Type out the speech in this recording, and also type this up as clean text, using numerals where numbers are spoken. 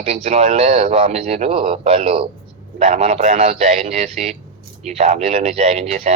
కల్పించిన వాళ్ళే స్వామీజీలు. వాళ్ళు ధనమన ప్రాణాలు త్యాగం చేసి ఈ ఫ్యామిలీలన్నీ త్యాగం చేసి.